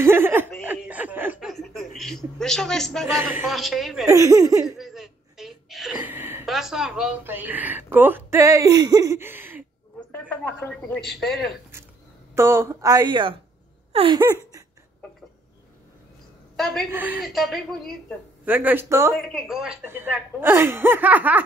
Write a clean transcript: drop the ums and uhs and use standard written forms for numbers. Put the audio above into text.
Cabeça. Deixa eu ver esse babado forte aí, velho. Faça uma volta aí. Cortei. Você tá na frente do espelho? Tô. Aí, ó. Tá bem bonita, tá bem bonita. Você gostou? Você que gosta de dar curva.